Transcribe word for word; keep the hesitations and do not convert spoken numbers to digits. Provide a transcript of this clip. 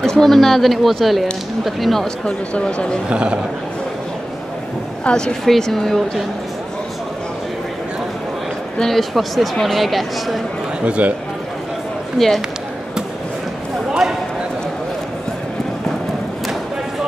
It's warmer now than it was earlier. I'm definitely not as cold as I was earlier. Absolutely freezing when we walked in. Then it was frosty this morning, I guess. So. Was it? Yeah.